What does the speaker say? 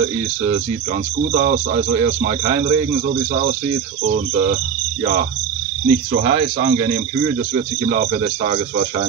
Sieht ganz gut aus, also erstmal kein Regen, so wie es aussieht, und ja, nicht so heiß, angenehm kühl. Das wird sich im Laufe des Tages wahrscheinlich.